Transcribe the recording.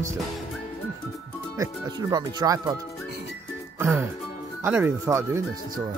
Still. I should have brought my tripod. I never even thought of doing this until I